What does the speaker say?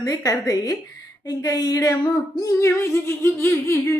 కరిదేయి. ఇంకా ఈడేమో.